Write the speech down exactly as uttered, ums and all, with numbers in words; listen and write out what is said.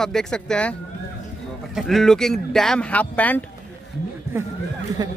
आप देख सकते हैं, looking dam half pant.